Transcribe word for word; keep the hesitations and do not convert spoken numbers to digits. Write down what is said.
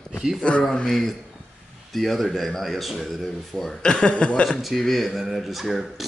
He farted on me the other day, not yesterday, the day before. We're watching T V and then I just hear.